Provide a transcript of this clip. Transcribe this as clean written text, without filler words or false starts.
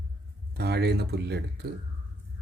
താഴേന്ന് പുല്ലെടുത്ത്.